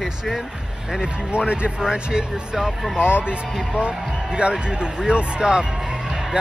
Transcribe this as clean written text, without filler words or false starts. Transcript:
And if you want to differentiate yourself from all these people, you got to do the real stuff.